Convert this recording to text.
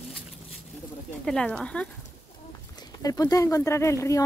Este lado, ajá. El punto es encontrar el río.